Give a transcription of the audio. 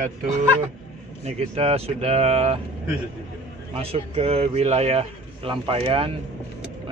Ini kita sudah masuk ke wilayah Lampayan.